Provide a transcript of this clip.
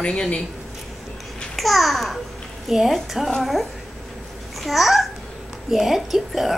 Morning, Indy. Car. Yeah, car. Car? Yeah, two cars.